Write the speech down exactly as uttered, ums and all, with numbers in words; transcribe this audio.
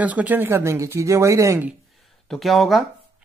को चेंज कर देंगे, चीजें वही रहेंगी। तो क्या होगा?